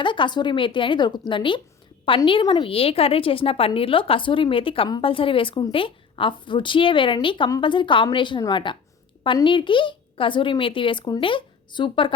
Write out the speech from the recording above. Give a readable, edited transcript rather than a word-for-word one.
కదా, కసూరి మేతి అని దొరుకుతుందండి. పన్నీర్ మనం ఏ కర్రీ చేసినా పన్నీర్లో కసూరి మేతి కంపల్సరీ వేసుకుంటే ఆ రుచియే వేరండి. కంపల్సరీ కాంబినేషన్ అనమాట. పన్నీర్కి కసూరి మేతి వేసుకుంటే సూపర్.